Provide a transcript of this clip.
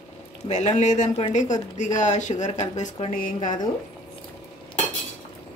బెల్లం లేదనుకోండి కొద్దిగా షుగర్ కలిపేసుకోండి, ఏం కాదు.